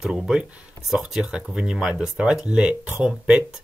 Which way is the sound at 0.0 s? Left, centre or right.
Centre.